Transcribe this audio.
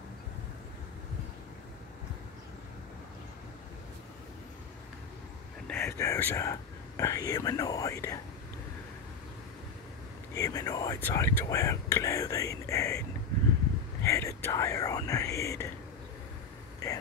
And there goes a humanoid. Humanoids like to wear clothing and head attire on their head. And